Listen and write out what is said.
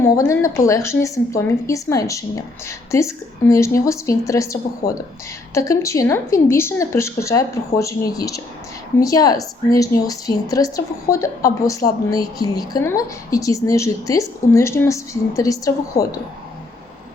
Спрямований на полегшення симптомів і зменшення тиск нижнього сфінктера стравоходу. Таким чином, він більше не перешкоджає проходженню їжі. М'яз нижнього сфінктера стравоходу або ослаблений ліками, які знижують тиск у нижньому сфінктері стравоходу.